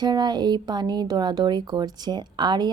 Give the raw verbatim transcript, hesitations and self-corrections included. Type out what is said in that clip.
এছাড়া এই পানি দৌড়াদৌড়ি করছে। আরিয়ান।